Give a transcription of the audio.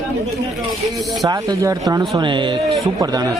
7301 super દાણા.